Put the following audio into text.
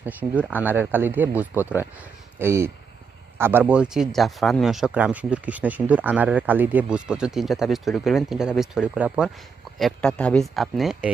সিঁদুর, আনারের কালি দিয়ে ভূজপত্র। এই আবার বলছি, জাফরান, মেশক, রাম সিঁদুর, কৃষ্ণ সিঁদুর, আনারের কালি দিয়ে ভূজপত্র তিনটা তাবিজ তৈরি করবেন। তিনটা তাবিজ তৈরি করার পর একটা তাবিজ আপনি